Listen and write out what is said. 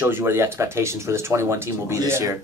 Shows you where the expectations for this 21 team will be this year.